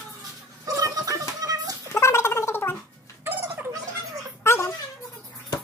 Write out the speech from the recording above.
Ba't parang baliktad na nandito yung pintuan? Ay, ganun.